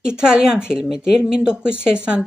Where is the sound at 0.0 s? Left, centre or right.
Centre.